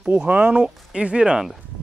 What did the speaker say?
Empurrando e virando.